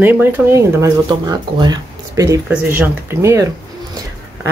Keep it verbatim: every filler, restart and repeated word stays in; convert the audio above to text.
Nem banho tomei ainda, mas vou tomar agora. Esperei fazer janta primeiro.